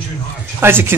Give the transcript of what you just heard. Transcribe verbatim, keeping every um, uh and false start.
As you can